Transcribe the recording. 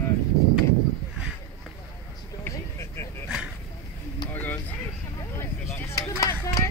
Bye guys.